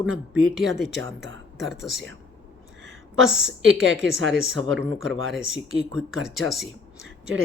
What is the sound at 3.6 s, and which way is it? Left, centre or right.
Speech, right.